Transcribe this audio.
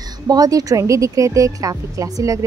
बहुत ही ट्रेंडी दिख रहे थे, काफ़ी क्लासी लग रहे।